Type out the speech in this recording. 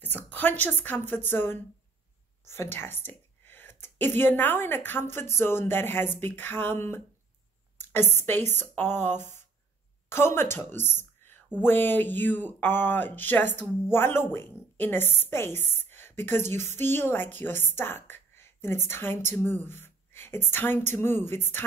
If it's a conscious comfort zone, fantastic. If you're now in a comfort zone that has become a space of comatose, where you are just wallowing in a space because you feel like you're stuck, then it's time to move. It's time to move. It's time.